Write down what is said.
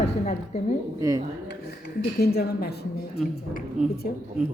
맛이 나기 때문에. 예. 근데 된장은 맛있네요, 진짜. 그렇죠?